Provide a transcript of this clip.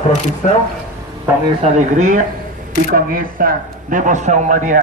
Procissão, com essa alegria e com essa devoção Maria.